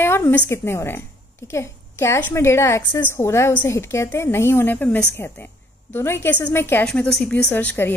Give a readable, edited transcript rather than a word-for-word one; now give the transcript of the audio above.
और मिस कितने हो रहे हैं, ठीक है। कैश में डेटा एक्सेस हो रहा है उसे हिट कहते हैं, नहीं होने पे मिस कहते हैं। दोनों ही केसेस में कैश में तो सीपीयू सर्च करिए।